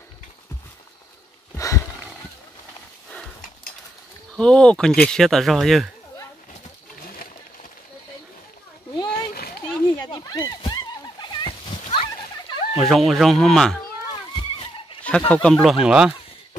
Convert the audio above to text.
Ô, con chết xe ta rồi chứ. Ôi rong mà. Chắc không cầm luôn hẳn lo.